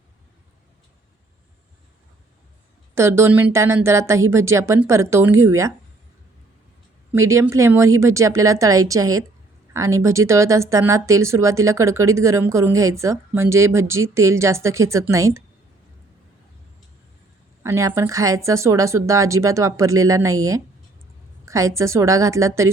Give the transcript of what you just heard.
तर 2 मिनिटांनंतर आता ही भजी आपण परतवून घेऊया. मीडियम फ्लेमवर ही भजी आपल्याला तळायची आहेत आणि भजी तळत असताना तेल सुरुवातीला कडकडीत गरम करून घ्यायचं, म्हणजे भजी तेल जास्त खेचत नाहीत. आणि आपण खायचा सोडासुद्धा अजिबात वापरलेला नाही आहे. खायचा सोडा घातला तरी.